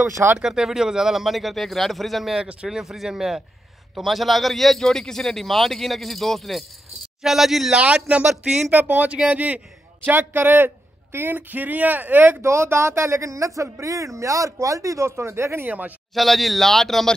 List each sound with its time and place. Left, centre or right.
0.4 s speech: centre
2.4 s speech: centre
7.7 s speech: centre
8.3 s speech: centre
8.7 s speech: right
10.0 s speech: right
12.4 s speech: right
16.2 s speech: centre